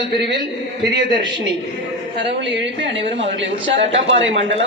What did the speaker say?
பிரிவில் பிரியதர்ஷினி. கரவொலி எழுப்பி அனைவரும் அவர்களை உற்சாக தட்டப்பாறை மண்டலம்.